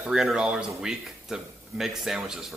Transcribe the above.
$300 a week to make sandwiches for